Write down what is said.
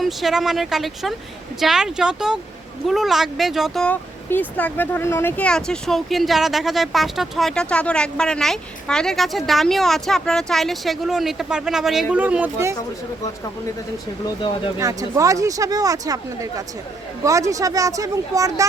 সেরা মানের কালেকশন। যার যতগুলো লাগবে, যত পিস লাগবে, ধরেন অনেকেই আছে শৌখিন যারা দেখা যায় 5টা 6টা চাদর একবারে নাই, ভাইদের কাছে দামিও আছে, আপনারা চাইলে সেগুলোও নিতে পারবেন। আবার এগুলোর মধ্যে গজ কাপড় হিসেবে গজ কাপড় নিতে চান সেগুলোও দেওয়া যাবে। আচ্ছা, গজ হিসাবেও আছে আপনাদের কাছে, গজ হিসাবে আছে এবং পর্দা।